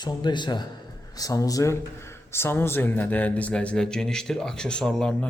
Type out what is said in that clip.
Sonda isə sanuzel. Sanuzelinə dəyərli izləyicilər genişdir. Aksesuarlarına.